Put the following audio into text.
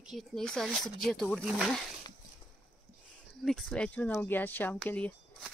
इतनी सारी सब्जियां तोड़ दी मैंने, मिक्स वेज बनाऊंगी आज शाम के लिए।